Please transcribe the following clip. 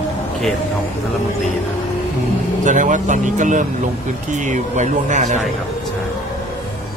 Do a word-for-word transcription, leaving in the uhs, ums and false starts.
เขตของท่านรัฐมนตรีนะ แสดงว่าตอนนี้ก็เริ่มลงพื้นที่ไว้ล่วงหน้าแล้ว ใช่ครับใช่